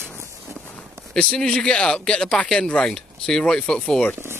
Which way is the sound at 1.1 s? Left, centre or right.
Centre.